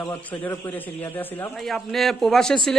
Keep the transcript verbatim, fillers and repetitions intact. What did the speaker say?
যাবৎ সৌদি আরব করেছি, রিয়াদে ছিলাম। ভাই, আপনি প্রবাসে ছিলেন।